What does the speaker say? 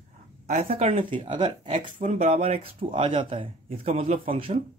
ऐसा करने से अगर x1 बराबर x2 आ जाता है, इसका मतलब फंक्शन।